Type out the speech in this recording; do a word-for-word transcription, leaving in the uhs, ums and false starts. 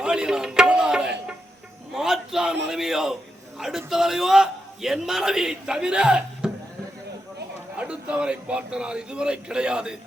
நான் மனதார மாற்றான் மனைவியோ அடுத்தவரையோ என் மனைவியை தவிர அடுத்தவரை பார்த்த நான் இதுவரை கிடையாது.